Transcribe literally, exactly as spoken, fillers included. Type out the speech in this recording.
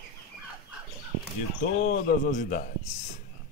De todas as idades.